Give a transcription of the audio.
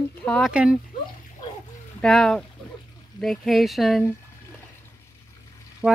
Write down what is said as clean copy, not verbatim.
Talking about vacation.